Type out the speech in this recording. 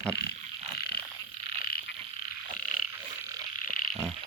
ครับ